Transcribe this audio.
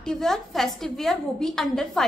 Wear, festive wear, वो भी under 5।